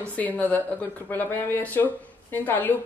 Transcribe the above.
Use ചെയ്യുന്നത് ഗുരുകൃപയിൽ. അപ്പൊ ഞാൻ വിചാരിച്ചു ഞാൻ കല്ലുപ്പ്.